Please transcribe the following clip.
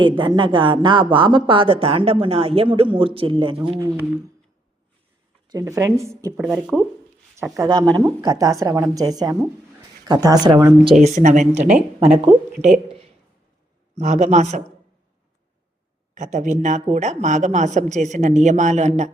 దన్నగా నా వామపాద తాండమున యముడు మూర్చిల్లెను. చూడండి ఫ్రెండ్స్, ఇప్పటి వరకు చక్కగా మనము కథాశ్రవణం చేశాము. కథాశ్రవణం చేసిన వెంటనే మనకు అంటే మాఘమాసం కథ విన్నా కూడా మాఘమాసం చేసిన నియమాలు అన్న.